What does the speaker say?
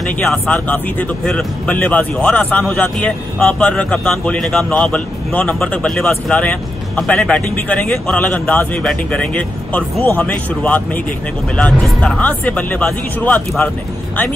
के आसार काफी थे, तो फिर बल्लेबाजी और आसान हो जाती है। पर कप्तान कोहली ने कहा हम 9 नंबर तक बल्लेबाज खिला रहे हैं, हम पहले बैटिंग भी करेंगे और अलग अंदाज में बैटिंग करेंगे, और वो हमें शुरुआत में ही देखने को मिला। जिस तरह से बल्लेबाजी की शुरुआत की भारत ने,